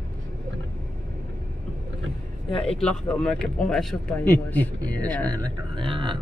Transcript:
Ja, ik lach wel, maar ik heb onwijs veel pijn, jongens. Ja, is lekker. Ja.